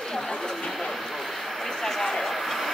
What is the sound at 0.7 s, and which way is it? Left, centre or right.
Vehicle, centre.